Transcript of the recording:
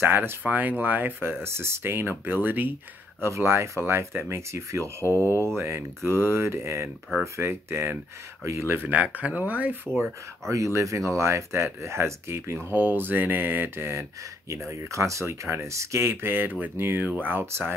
Satisfying life, a sustainability of life, a life that makes you feel whole and good and perfect? And are you living that kind of life, or are you living a life that has gaping holes in it and, you know, you're constantly trying to escape it with new outside